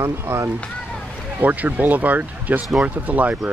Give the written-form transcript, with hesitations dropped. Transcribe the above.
On Orchard Boulevard, just north of the library.